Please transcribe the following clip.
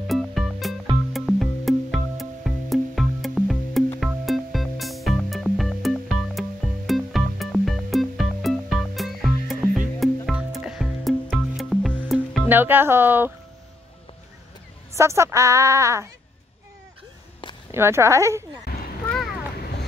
No go. Sup sup ah. You wanna try? No. Wow.